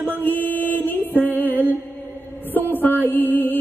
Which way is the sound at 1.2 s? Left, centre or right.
Left.